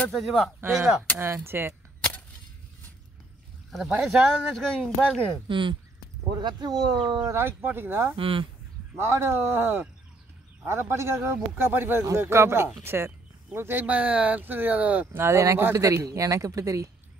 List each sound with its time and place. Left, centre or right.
0.1 s speech: centre
1.2 s speech: right
3.7 s speech: centre
4.5 s speech: centre
5.5 s speech: right
6.3 s speech: right
7.2 s speech: right
15.2 s a man's voice: right